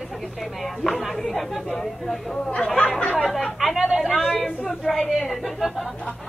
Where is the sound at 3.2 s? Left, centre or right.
Centre.